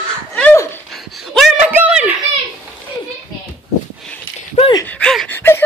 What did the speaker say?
Where am I going? Run, run,